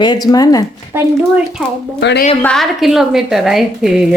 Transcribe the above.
પેજમાં ને. પણ દૂર થાય બહુ. પણ એ 12 કિલોમીટર અહીંથી.